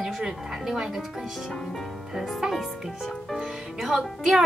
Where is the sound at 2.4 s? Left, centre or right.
Centre.